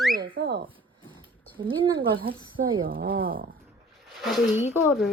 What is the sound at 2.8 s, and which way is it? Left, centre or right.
Speech, right.